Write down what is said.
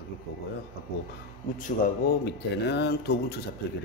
박을 거고요. 하고 우측하고 밑에는 도분초 자필기를.